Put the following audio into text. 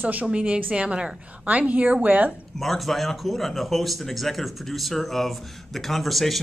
Social Media Examiner. I'm here with Marc Vaillancourt. I'm the host and executive producer of The Conversation.